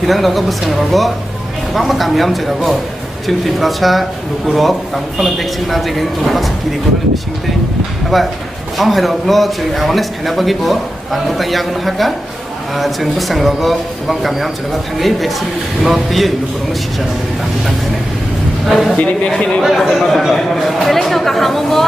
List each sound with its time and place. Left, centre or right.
0.0 s a man's voice: centre
8.1 s a man's voice: centre
18.7 s a man's voice: centre
19.2 s a man's voice: left
19.7 s a man's voice: centre